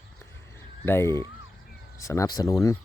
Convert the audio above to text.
ได้สนับสนุน